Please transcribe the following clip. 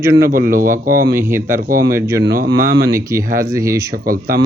জন্য বলল, ওয়া কওমিহি তার কওমের জন্য, মা মানে কি, হাজিহি সকল।